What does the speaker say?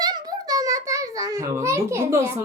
Buradan atarsan Tamam. Bundan sonra.